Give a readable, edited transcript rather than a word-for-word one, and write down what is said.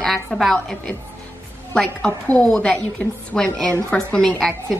Asked about if it's like a pool that you can swim in for swimming activities.